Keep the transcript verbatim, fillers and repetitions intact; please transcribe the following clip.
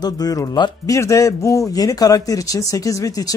Duyururlar. Bir de bu yeni karakter için, sekiz bit için.